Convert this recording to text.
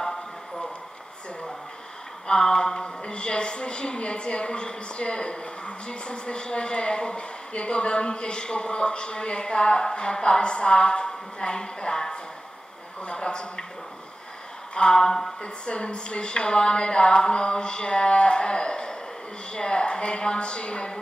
Jako silná. Že slyším věci, jako že prostě dřív jsem slyšela, že jako je to velmi těžko pro člověka na 50 najít práce, jako na pracovním trhu. A teď jsem slyšela nedávno, že headhuntři.